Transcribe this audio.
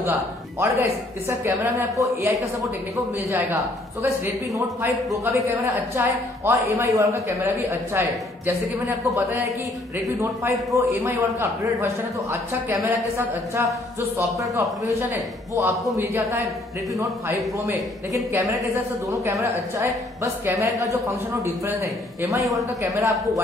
होगा। और गाइस इसका कैमरा में आपको AI का सपोर्ट देखने को मिल जाएगा। तो guys Redmi Note 5 Pro का भी कैमरा अच्छा है और Mi 1 का कैमरा भी अच्छा है। जैसे कि मैंने आपको बताया है कि Redmi Note 5 Pro Mi 1 का अपग्रेडेड वर्जन है, तो अच्छा कैमरा के साथ अच्छा जो सॉफ्टवेयर का ऑप्टिमाइजेशन है वो आपको मिल जाता है Redmi Note 5 Pro में। लेकिन कैमरा के हिसाब से दोनों कैमरा अच्छा है, बस कैमरा का जो फंक्शन और डिफरेंस है। Mi 1 का कैमरा आपको